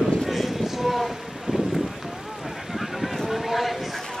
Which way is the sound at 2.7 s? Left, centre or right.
Centre.